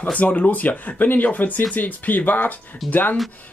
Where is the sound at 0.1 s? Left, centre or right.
Left.